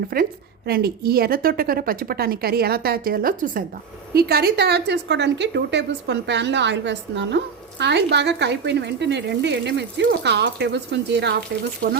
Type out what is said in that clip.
Friends రండి, ఈ ఎర్ర తోటకూర పచ్చి బఠానీ కర్రీ ఎలా తయారు చేయాలో చూసేద్దాం. ఈ కర్రీ తయారు చేసుకోవడానికి 2 టేబుల్ స్పూన్ ప్యాన్లో ఆయిల్ వేస్తున్నాను. ఆయిల్ బాగా కాగిపోయిన వెంటనే 2 ఎండుమిర్చి, ఒక half table spoon జీరా, half table spoon.